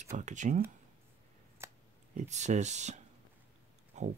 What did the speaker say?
Packaging. It says.